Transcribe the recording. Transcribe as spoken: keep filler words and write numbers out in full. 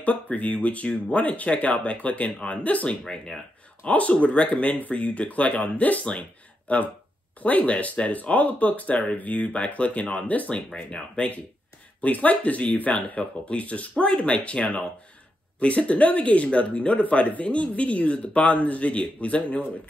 Book review, which you want to check out by clicking on this link right now. Also would recommend for you to click on this link of playlist that is all the books that I reviewed by clicking on this link right now. Thank you. Please like this video if you found it helpful. Please subscribe to my channel. Please hit the notification bell to be notified of any videos at the bottom of this video. Please let me know what